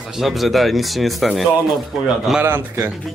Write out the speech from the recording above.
Dobrze, daj, nic się nie stanie. To on odpowiada. Ma randkę.